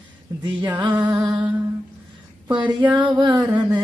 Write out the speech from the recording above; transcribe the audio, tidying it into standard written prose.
दिया पर्यावरण।